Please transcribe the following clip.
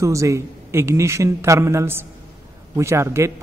To the ignition terminals which are get.